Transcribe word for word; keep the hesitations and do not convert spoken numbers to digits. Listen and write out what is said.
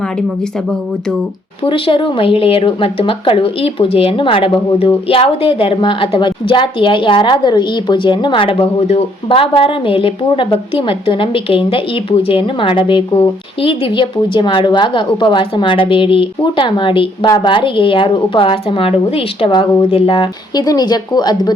ಮಾಡಿ ಮುಗಿಸಬಹುದು. ಪುರುಷರು, ಮಹಿಳೆಯರು ಮತ್ತು ಮಕ್ಕಳು ಈ ಪೂಜೆಯನ್ನು ಮಾಡಬಹುದು. ಯಾವುದೇ ಧರ್ಮ ಅಥವಾ ಜಾತಿಯ ಯಾರಾದರೂ ಈ ಪೂಜೆಯನ್ನು ಮಾಡಬಹುದು. ಬಾಬಾರ ಮೇಲೆ ಪೂರ್ಣ ಭಕ್ತಿ ಮತ್ತು ನಂಬಿಕೆಯಿಂದ ಈ ಪೂಜೆಯನ್ನು ಮಾಡಬೇಕು. ಈ ದಿವ್ಯ ಪೂಜೆ ಮಾಡುವಾಗ ಉಪವಾಸ ಮಾಡಬೇಡಿ, ಊಟ ಮಾಡಿ. ಬಾಬಾರಿಗೆ ಯಾರು ಉಪವಾಸ ಮಾಡುವುದು ಇಷ್ಟವಾಗುವುದಿಲ್ಲ. ಇದು ನಿಜಕ್ಕೂ ಅದ್ಭುತ.